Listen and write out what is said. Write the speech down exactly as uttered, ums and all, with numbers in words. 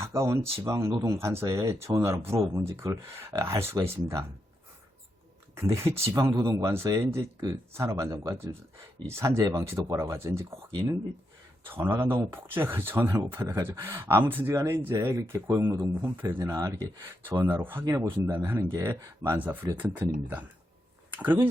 가까운 지방노동관서에 전화로 물어보면 이제 그걸 알 수가 있습니다. 근데 그 지방노동관서에 이제 그 산업안전과 이 산재예방 지도과라고 하죠. 이제 거기는 전화가 너무 폭주해가지고 전화를 못 받아가지고 아무튼 간에 이제 이렇게 고용노동부 홈페이지나 이렇게 전화로 확인해 보신 다음에 하는 게 만사부려 튼튼입니다. 그리고.